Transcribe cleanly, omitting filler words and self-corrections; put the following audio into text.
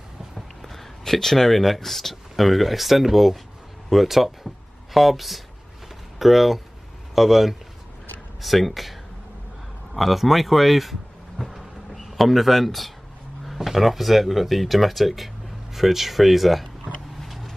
Kitchen area next, and we've got extendable worktop, hobs, grill, oven, sink. I love microwave, Omnivent, and opposite we've got the Dometic fridge freezer.